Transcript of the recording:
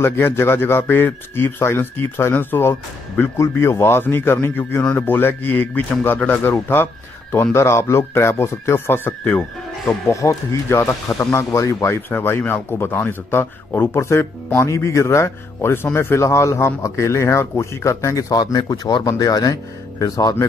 लगे हैं जगह जगह पे keep silence keep silence, तो बिल्कुल भी आवाज़ नहीं करनी, क्योंकि उन्होंने बोला है कि एक भी चमगादड़ अगर उठा तो अंदर आप लोग ट्रैप हो सकते हो, फंस सकते हो। तो बहुत ही ज़्यादा खतरनाक वाली वाइब्स है भाई, मैं आपको बता नहीं सकता। और ऊपर से पानी भी गिर रहा है और इस समय फिलहाल हम अकेले हैं और कोशिश करते हैं कि साथ में कुछ और बंदे आ जाएं, फिर साथ में।